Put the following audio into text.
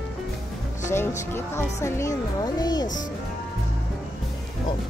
Gente, que calça linda, olha isso. Ó,